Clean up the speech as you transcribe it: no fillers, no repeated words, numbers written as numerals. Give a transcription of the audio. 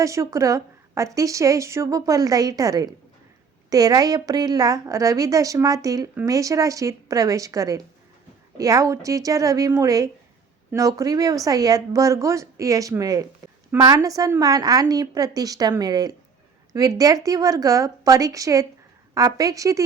शुक्र अतिशय शुभ फलदायी ठरेल. 13 एप्रिलला रवी दशमातील मेष राशीत प्रवेश करेल. या उच्चीच्या रवीमुळे नोकरी व्यवसायात भरघोस यश मिळेल. मान सन्मान आणि प्रतिष्ठा मिळेल. विद्यार्थी वर्ग परीक्षेत अपेक्षित.